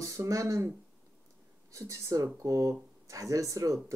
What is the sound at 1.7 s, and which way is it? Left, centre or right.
A woman's voice, right.